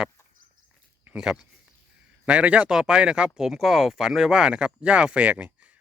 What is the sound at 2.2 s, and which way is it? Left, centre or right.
Speech, right.